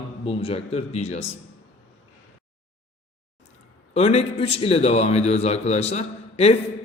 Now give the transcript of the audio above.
Bulunacaktır diyeceğiz. Örnek 3 ile devam ediyoruz arkadaşlar. F.